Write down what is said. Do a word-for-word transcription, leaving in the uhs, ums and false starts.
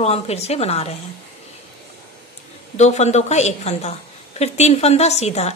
हम फिर से बना रहे हैं। दो फंदों का एक फंदा, फिर तीन फंदा सीधा।